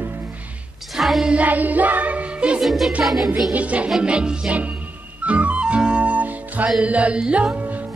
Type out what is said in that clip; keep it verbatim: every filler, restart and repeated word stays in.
Tralala, wir sind die kleinen Wichtelmännchen. Tralala.